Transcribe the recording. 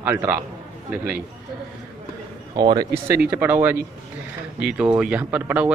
Ultra देख लें। और इससे नीचे पड़ा हुआ है जी। जी तो यहाँ पर पड़ा हुआ।